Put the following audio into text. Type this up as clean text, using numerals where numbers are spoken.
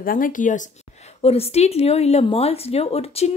தாங்க கியாஸ்க். ஒரு ஸ்ட்ரீட்லேயோ இல்லை மால்ஸ்லேயோ ஒரு சின்ன